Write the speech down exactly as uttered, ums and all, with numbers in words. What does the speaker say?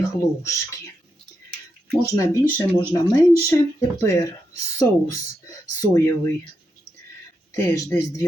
Ложки. Можна більше, можна менше. Тепер соус соєвий. Теж десь дві.